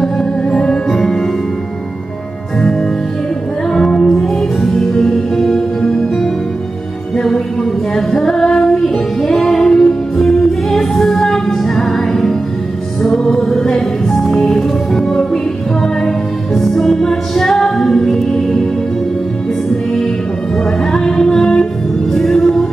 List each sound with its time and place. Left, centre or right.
0.0 s music: centre
3.7 s music: centre
16.5 s music: centre
20.8 s music: centre